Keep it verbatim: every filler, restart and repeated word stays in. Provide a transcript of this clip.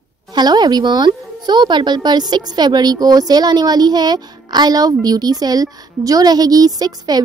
Hello everyone, so Purplle पर six फरवरी को cell आने वाली है, I love beauty cell, जो रहेगी सिक्स।